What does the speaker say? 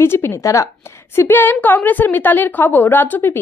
BJP নেতারা। CPIM কংগ্রেসের মিতালির খবর রাজ্যব্যাপী।